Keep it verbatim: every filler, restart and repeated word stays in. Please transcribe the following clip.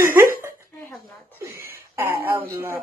I have not. I have not.